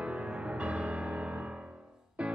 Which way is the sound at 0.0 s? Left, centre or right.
Right.